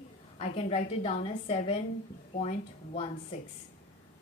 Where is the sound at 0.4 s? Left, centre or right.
Left.